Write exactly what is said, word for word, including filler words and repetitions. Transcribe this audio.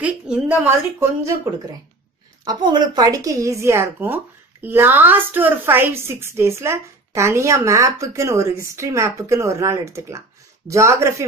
இந்த மாதிரி கொஞ்சம் கொடுக்குறேன். அப்போ உங்களுக்கு படிக்க ஈஸியா இருக்கும். லாஸ்ட் ஒரு ஃபைவ் சிக்ஸ் டேஸ்ல தனியா மேப்புக்குன்னு ஒரு ஹிஸ்டரி மேப்புக்குன்னு ஒரு நாள் எடுத்துக்கலாம். ஜியாகிரபி.